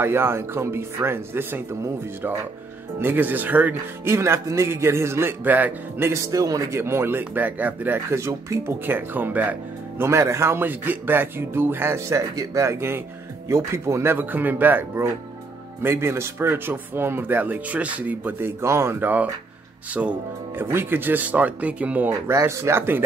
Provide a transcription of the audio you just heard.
And come be friends. This ain't the movies, dog. Niggas is hurting. Even after nigga get his lick back, niggas still want to get more lick back after that because your people can't come back. No matter how much get back you do, hashtag get back gang, your people never coming back, bro. Maybe in a spiritual form of that electricity, but they gone, dog. So if we could just start thinking more rationally, I think